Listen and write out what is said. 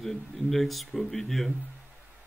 The index probably here.